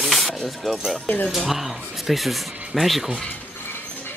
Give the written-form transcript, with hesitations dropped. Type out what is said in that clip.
Alright, let's go, bro. Wow, this place is magical.